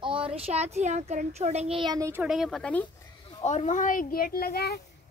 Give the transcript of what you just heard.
और शायद से यहाँ करंट छोड़ेंगे या नहीं छोड़ेंगे पता नहीं। और वहाँ एक गेट लगा है।